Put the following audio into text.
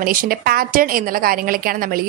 എക്സാമിനേഷന്റെ pattern എന്നുള്ള കാര്യങ്ങളൊക്കെയാണ് നമ്മൾ ഈ